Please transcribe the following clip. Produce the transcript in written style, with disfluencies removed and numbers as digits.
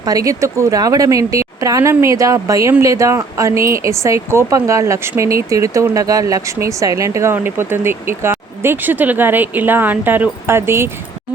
పరిగెత్తుకు రావడం ఏంటి, ప్రాణం మీద భయం లేదా అని ఎస్ఐ కోపంగా లక్ష్మిని తిడుతూ ఉండగా లక్ష్మి సైలెంట్గా ఉండిపోతుంది. ఇక దీక్షితులు గారే ఇలా అంటారు, అది.